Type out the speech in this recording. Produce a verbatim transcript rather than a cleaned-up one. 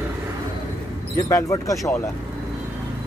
ये वेलवेट का शॉल है।